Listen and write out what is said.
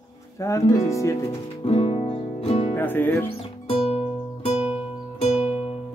Trastes y 7. Voy a hacer.